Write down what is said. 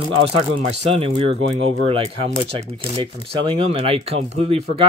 I was talking with my son and we were going over like how much like we can make from selling them, and I completely forgot.